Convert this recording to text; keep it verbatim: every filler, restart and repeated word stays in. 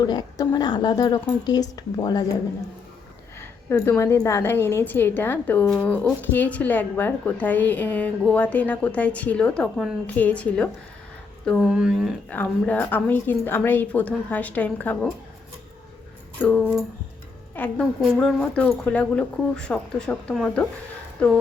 একদম মানে আলাদা রকম টেস্ট বলা যাবে না। তো তোমাদের দাদা এনেছে এটা, তো ও খেয়েছিল একবার কোথায়, গোয়াতে না কোথায় ছিল তখন খেয়েছিল। তো আমরা আমি কিন্তু আমরা এই প্রথম ফার্স্ট টাইম খাবো। তো একদম কুমড়োর মতো খোলাগুলো খুব শক্ত শক্ত মতো। তো।